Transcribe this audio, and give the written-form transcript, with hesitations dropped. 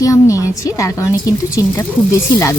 নিয়েছি, তার কারণে কিন্তু চিনিটা খুব বেশি লাগবে।